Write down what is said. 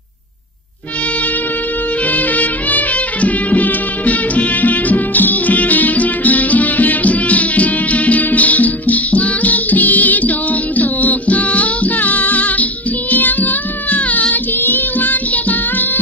ความดีทรงโศกโศกาเพียงว่า ชีวันจะบรร